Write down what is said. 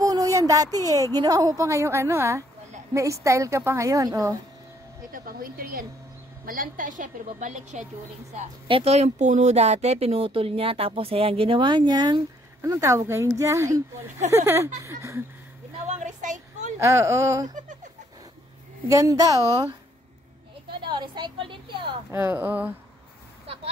Puno yan dati eh. Ginawa mo pa ngayong ano ah. May style ka pa ngayon, oh. Ito, pang winter yan. Malanta siya, pero babalik siya during sa... Ito yung puno dati, pinutol niya. Tapos ayan, ginawa niyang, anong tawag ngayon dyan? Ginawang recycle. Oo. Ganda, oh. Ito daw, recycle din tiyo. Oo. Sa